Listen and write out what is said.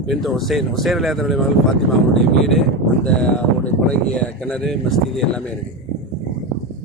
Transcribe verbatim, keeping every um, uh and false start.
பின்த் ஹுசைன், ஹுசைன் அலியாத்தனுடைய மகள் ஃபாத்திமா அவருடைய வீடு, அந்த அவருடைய பழகிய கிணறு, மஸ்ஜிது எல்லாமே இருக்குது.